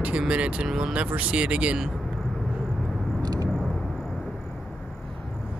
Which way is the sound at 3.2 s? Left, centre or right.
Right.